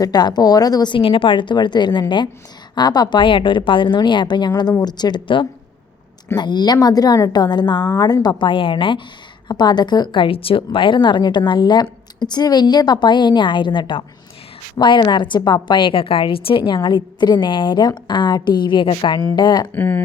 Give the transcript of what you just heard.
കേട്ടോ. അപ്പോൾ ഓരോ ദിവസം ഇങ്ങനെ പഴുത്ത് പഴുത്ത് വരുന്നുണ്ട്. ആ പപ്പായ കേട്ടോ ഒരു 11 മണിയായപ്പോൾ ഞങ്ങളത് മുറിച്ചെടുത്തു. നല്ല മധുരമാണ് കേട്ടോ, നല്ല നാടൻ പപ്പായയാണ്. അപ്പോൾ അതൊക്കെ കഴിച്ചു, വയറ് നിറഞ്ഞിട്ട് നല്ല ഇച്ചിരി വലിയ പപ്പായ തന്നെ ആയിരുന്നു കേട്ടോ. വയറ് നിറച്ച് പപ്പായയൊക്കെ കഴിച്ച് ഞങ്ങൾ ഇത്തിരി നേരം TV ഒക്കെ കണ്ട്.